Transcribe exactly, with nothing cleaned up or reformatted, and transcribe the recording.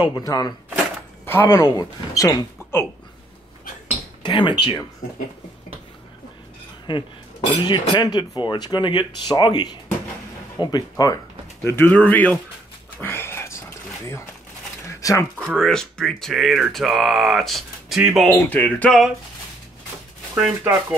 Open, Tommy. Popping open. Some, oh. Damn it, Jim. What did you tent it for? It's gonna get soggy. Won't be. All right. Let's do the reveal. That's not the reveal. Some crispy tater tots. T-bone tater tots. Cream stock corn.